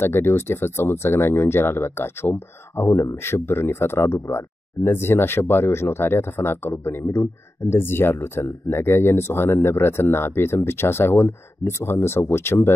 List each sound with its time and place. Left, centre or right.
0.0 s speech: left